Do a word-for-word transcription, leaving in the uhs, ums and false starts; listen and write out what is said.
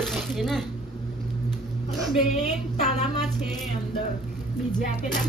છે ને. બેન, તારામાં છે અંદર બીજા પેલા.